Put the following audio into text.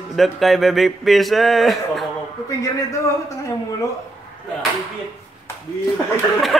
Udah kayak baby fish eh. Ke pinggirnya tuh, tengahnya mulu. Nah, bibit. Bibit.